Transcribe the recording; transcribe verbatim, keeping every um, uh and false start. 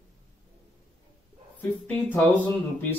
Fifty thousand rupees.